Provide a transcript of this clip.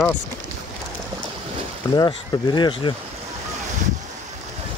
Пляж, побережье.